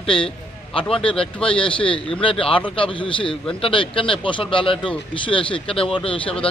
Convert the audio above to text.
అటువంటి రెక్టిఫై చేసి immediate order copy చూసి వెంటనే ఇక్కడనే postal ballot issue చేసి ఇక్కడనే ఓటు వేసే విధంగా.